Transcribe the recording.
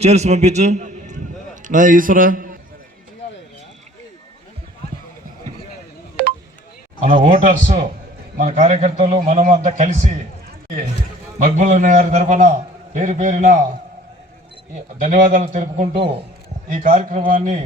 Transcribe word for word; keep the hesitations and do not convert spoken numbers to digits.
Chairs పంపించు నా ఈశ్వర. మన ఓటర్స్, మన కార్యకర్తలు, మనం అంతా కలిసి మక్బూల్ గారి తరపున పేరు పేరున ధన్యవాదాలు తెలుపుకుంటూ ఈ కార్యక్రమాన్ని.